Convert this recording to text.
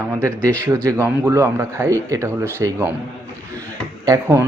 আমাদের দেশীয় যে গমগুলো আমরা খাই, এটা হলো সেই গম। এখন।